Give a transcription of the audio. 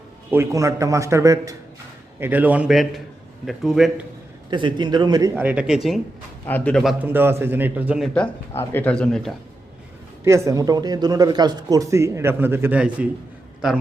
ওই কোনারটা master bed, এটা হলো ওয়ান বেড, এটা টু বেড, ঠিক আছে, তিনটা রুমেরই। আর এটা কেচিং, আর দুটা বাথরুম দেওয়া আছে, এই জন্য এটার জন্য এটা আর এটার জন্য এটা, ঠিক আছে। মোটামুটি এই দুটোটার কাজ করছি, এটা আপনাদেরকে দেখাইছি। তার।